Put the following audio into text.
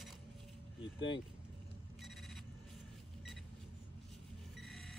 You'd think.